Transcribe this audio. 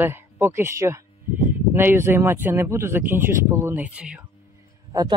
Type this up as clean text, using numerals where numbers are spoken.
Поки що нею займатися не буду, закінчу з полуницею. А там